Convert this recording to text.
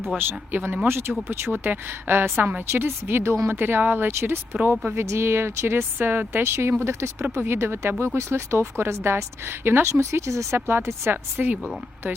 Боже, і вони можуть його почути саме через відеоматеріали, через проповіді, через те, що їм буде хтось проповідувати або якусь листовку роздасть. І в нашому світі за все платиться сріблом. Тобто